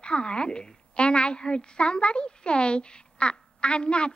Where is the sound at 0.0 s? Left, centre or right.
Left.